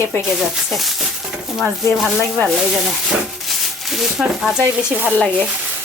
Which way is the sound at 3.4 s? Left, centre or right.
Centre.